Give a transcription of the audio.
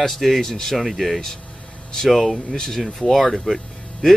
Days and sunny days. So this is in Florida, but this.